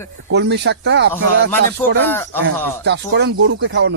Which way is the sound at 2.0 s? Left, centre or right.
Centre.